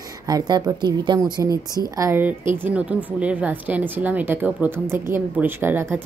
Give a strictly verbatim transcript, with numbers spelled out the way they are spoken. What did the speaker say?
আর তারপর টিভিটা মুছে নিচ্ছি। আর এই যে নতুন ফুলের ভাসটা এনেছিলাম, এটাকেও প্রথম থেকেই আমি পরিষ্কার রাখার।